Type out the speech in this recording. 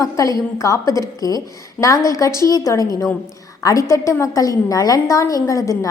மக்களையும் காப்பதற்கே நாங்கள் கட்சியை தொடங்கினோம். அடித்தட்டு மக்களின் நலன்தான் எங்களது.